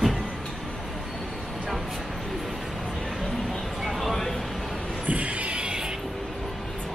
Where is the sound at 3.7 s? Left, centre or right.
Centre.